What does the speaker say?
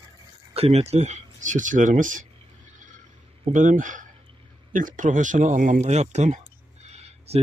Kıymetli çiftçilerimiz, bu benim ilk profesyonel anlamda yaptığım.